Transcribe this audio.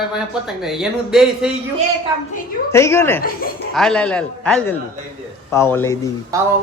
પાસે પતંગ નહીં, એનું બે થઈ ગયું. એ કામ થઈ ગયું. થઈ ગયું ને? હાલ હાલ હાલ હાલ, જલ્દી પાવો લઈ દી પાવો.